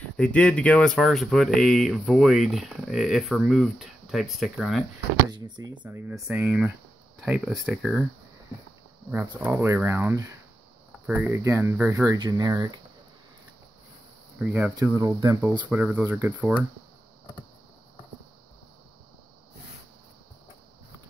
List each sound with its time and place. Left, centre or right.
0.2 s speech: centre
5.3 s speech: centre
9.1 s speech: centre
14.4 s speech: centre
15.7 s speech: centre